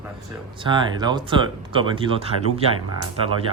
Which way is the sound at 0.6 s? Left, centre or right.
Centre.